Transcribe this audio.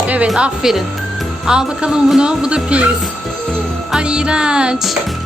Evet, aferin. Al bakalım bunu. Bu da pis. Ay iğrenç.